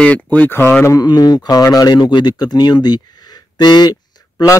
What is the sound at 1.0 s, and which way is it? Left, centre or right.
Speech, left.